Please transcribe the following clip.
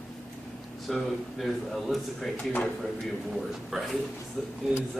So there's a list of criteria for every award. Right. Is